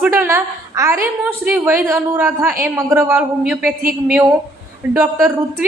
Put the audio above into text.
હોસ્પિટલના આરએમઓ શ્રી વૈદ અનુરાધા એમ Agarwal, homeopathic Mayo doctor Ritwik.